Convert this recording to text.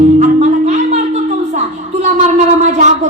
आणि मला काय मारतो कंसा, तुला मारणारा माझ्या अगोदर.